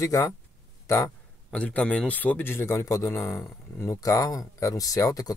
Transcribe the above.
Desligar, tá? Mas ele também não soube desligar o limpador no carro. Era um Celta que eu